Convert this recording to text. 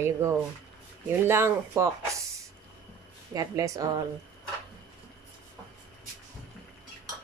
You go. Yun lang, folks. God bless all.